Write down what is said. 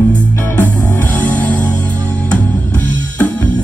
(no speech)